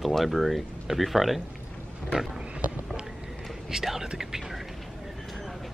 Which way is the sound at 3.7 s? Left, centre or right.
Centre.